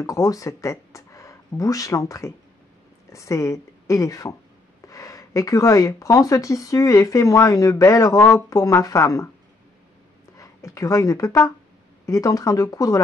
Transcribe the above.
Grosse tête bouche l'entrée. C'est Éléphant. Écureuil, prends ce tissu et fais-moi une belle robe pour ma femme. Écureuil ne peut pas. Il est en train de coudre.